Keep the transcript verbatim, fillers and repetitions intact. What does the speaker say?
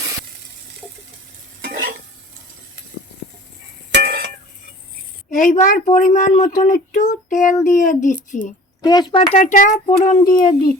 এইবার পরিমাণ মতন একটু তেল দিয়ে দিচ্ছি। তেজপাতাটা ফোড়ন দিয়ে দিচ্ছি।